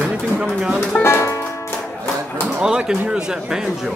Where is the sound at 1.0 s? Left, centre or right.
Left.